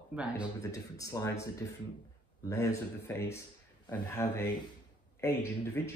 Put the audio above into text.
Right. You know, with the different slides, the different layers of the face, and how they age individually.